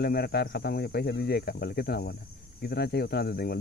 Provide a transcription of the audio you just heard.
मेरा टायर खत्म हो गया, पैसा दीजिएगा। बोले कितना? बोला कितना चाहिए उतना दे देंगे।